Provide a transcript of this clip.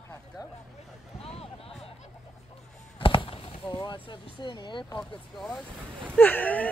Alright, so if you see any air pockets, guys.